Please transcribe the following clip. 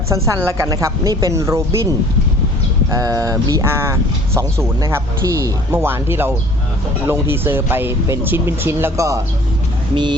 สั้นๆแล้วกันนะครับ นี่เป็นโรบินBR 20นะครับ ที่เมื่อวานที่เรา ลง teaser ไปเป็นชิ้นเป็นชิ้น แล้วก็ มี